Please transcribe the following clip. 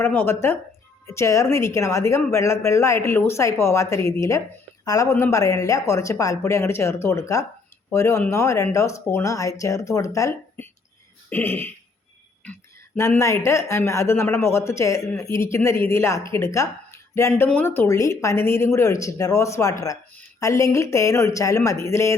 മുഖത്ത് ചേർന്നിരിക്കണം, അധികം വെള്ളമായിട്ട് ലൂസായി പോവാത്ത രീതിയിൽ. അളവൊന്നും പറയണില്ല, കുറച്ച് പാൽപ്പൊടി അങ്ങോട്ട് ചേർത്ത് കൊടുക്കുക. ഒരു ഒന്നോ രണ്ടോ സ്പൂണ് ചേർത്ത് കൊടുത്താൽ നന്നായിട്ട് അത് നമ്മുടെ മുഖത്ത് ഇരിക്കുന്ന രീതിയിലാക്കിയെടുക്കുക. 2-3 തുള്ളി പനിനീരും കൂടി ഒഴിച്ചിട്ടുണ്ട്, റോസ് വാട്ടർ അല്ലെങ്കിൽ തേൻ ഒഴിച്ചാലും മതി. ഇതിലേത്.